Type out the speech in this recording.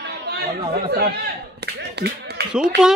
Super.